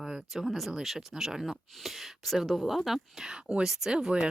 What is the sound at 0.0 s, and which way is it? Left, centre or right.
Speech, centre.